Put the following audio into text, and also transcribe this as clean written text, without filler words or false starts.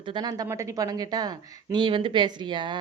தானே அந்த அம்மாட்ட நீ பணம் கேட்டா நீ வந்து பேசுறியா?